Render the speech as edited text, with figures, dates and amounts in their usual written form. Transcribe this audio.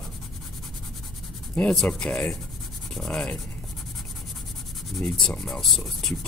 Yeah, it's okay. It's alright. Need something else, so it's too.